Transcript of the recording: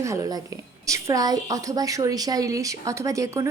ভালো লাগে। ফ্রাই অথবা সরিষা ইলিশ অথবা যে কোনো।